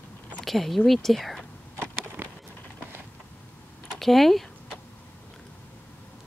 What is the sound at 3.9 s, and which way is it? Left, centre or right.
Speech, centre.